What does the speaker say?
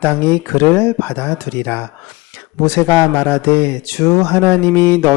땅이 그를 받아들이라. 모세가 말하되 주 하나님이.